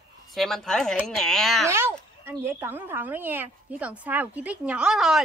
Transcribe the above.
Xem anh thể hiện nè. Nháo, anh dễ cẩn thận đó nha. Chỉ cần sai một chi tiết nhỏ thôi.